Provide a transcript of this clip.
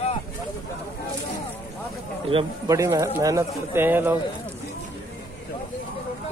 ये बड़ी मेहनत करते हैं ये लोग।